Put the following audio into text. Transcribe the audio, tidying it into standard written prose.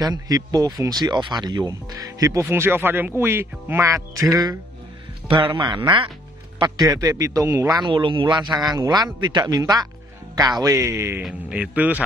Dan hipofungsi ovarium. Hipofungsi ovarium kuwi majer bar manak pedete 7 wulan, 8 wulan, 9 wulan tidak minta kawin. Itu.